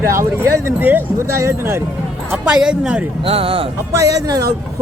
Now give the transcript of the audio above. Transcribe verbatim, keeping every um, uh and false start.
அவர் எழுதுனது இவர் தான் எழுதினாரு. அப்பா எழுதினாரு. ஆ ஆ அப்பா எழுதினாரு. அவர்.